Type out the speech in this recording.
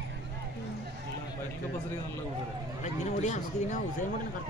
വയറ്റിൽ കപ്പാസിറ്റി നല്ല കൂടുതലാണ്. ഇങ്ങനെ ഓടിയാ നമുക്ക് പിന്നെ ഉസൈൻ ബോൾട്ടിനെ.